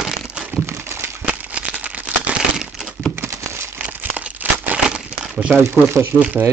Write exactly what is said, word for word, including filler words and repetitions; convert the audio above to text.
Wahrscheinlich kurz vor Schluss, ne?